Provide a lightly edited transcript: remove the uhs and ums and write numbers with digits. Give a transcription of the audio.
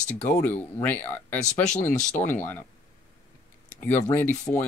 To go to, especially in the starting lineup. You have Randy Foye.